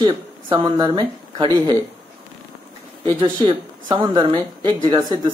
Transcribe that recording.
Ship समुंदर में खड़ी है। ये जो शिप समुंदर में एक जगह से।